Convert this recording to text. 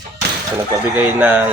So nagpabigay ng